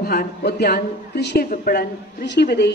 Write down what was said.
उद्यान, कृषि विपणन, कृषि विदेश।